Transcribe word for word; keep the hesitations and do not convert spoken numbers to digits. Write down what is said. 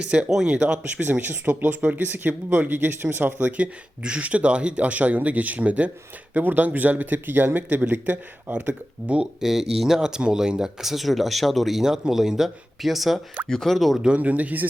on yedi altmış bizim için stop loss bölgesi ki bu bölge geçtiğimiz haftadaki düşüşte dahi aşağı yönde geçilmedi. Ve buradan güzel bir tepki gelmekle birlikte artık bu e, iğne atma olayında, kısa süreli aşağı doğru iğne atma olayında piyasa yukarı doğru döndüğünde hisse